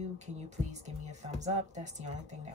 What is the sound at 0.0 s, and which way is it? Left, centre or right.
Speech, centre.